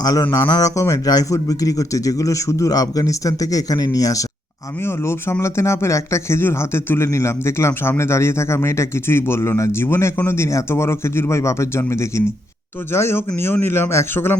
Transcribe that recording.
আরও নানা রকমের ড্রাই ফ্রুট বিক্রি করছে, যেগুলো সুদূর আফগানিস্তান থেকে এখানে নিয়ে আসা। আমিও লোভ সামলাতে না পেরে একটা খেজুর হাতে তুলে নিলাম। দেখলাম সামনে দাঁড়িয়ে থাকা মেয়েটা কিছুই বললো না। জীবনে কোনো দিন এত বড় খেজুর ভাই বাপের জন্মে দেখিনি। তো যাই হোক, নিয়েও নিলাম 100 গ্রাম।